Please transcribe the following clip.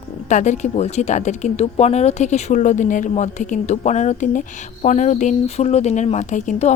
তাদেরকে বলছি, তাদের কিন্তু 15 থেকে 16 দিনের মধ্যে কিন্তু 15 দিন 16 দিনের মাথায় কিন্তু।